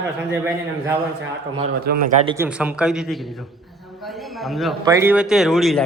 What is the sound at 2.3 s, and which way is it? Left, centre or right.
Speech, centre.